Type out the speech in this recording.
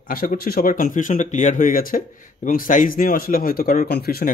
আশা করছি সবার কনফিউশনটা ক্লিয়ার হয়ে গেছে এবং সাইজ নিয়েও আসলে হয়তো কারোর কনফিউশন।